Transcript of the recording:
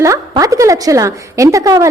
25 లక్షల, ఎంత కావాలి?